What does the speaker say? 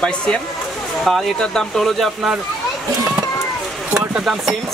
22 cm। আর এটার দামটা হলো যে আপনার পরেরটার দাম সেম।